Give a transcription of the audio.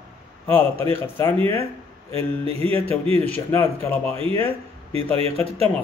هذا الطريقة الثانية اللي هي توليد الشحنات الكهربائية بطريقة التماس.